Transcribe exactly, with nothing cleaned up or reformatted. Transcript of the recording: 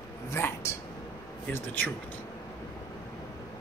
That is the truth.